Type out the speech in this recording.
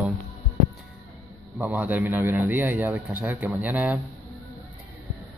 Vamos a terminar bien el día y ya descansar, que mañana.